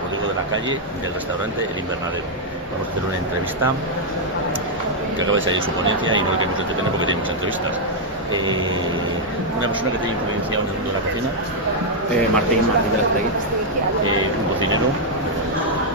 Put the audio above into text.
Rodrigo de la Calle, del restaurante El Invernadero. Vamos a hacer una entrevista que acaba de salir su ponencia y no le queremos entretener porque tiene muchas entrevistas. Una persona que te haya influenciado en el mundo de la cocina. Martín Belasteguí. Un cocinero.